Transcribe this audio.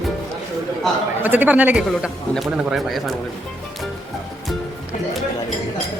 ഒച്ചത്തി പറഞ്ഞാലേ കേൾക്കുള്ളൂ കേട്ടോ. നിന്നെ പോലെ തന്നെ കുറേ പഴയ സാധനങ്ങളുണ്ട്.